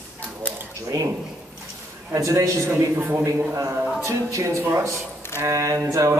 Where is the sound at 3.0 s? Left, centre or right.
Right.